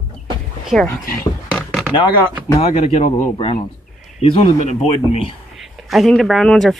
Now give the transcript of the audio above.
Here. Okay. Now I got to get all the little brown ones. These ones have been avoiding me. I think the brown ones are